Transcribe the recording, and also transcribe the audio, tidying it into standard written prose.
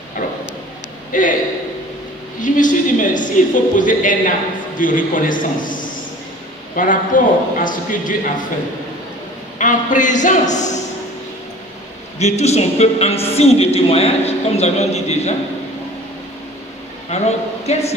Alors, et je me suis dit, mais s'il faut poser un acte de reconnaissance par rapport à ce que Dieu a fait, en présence de tout son peuple, en signe de témoignage, comme nous avions dit déjà, alors quel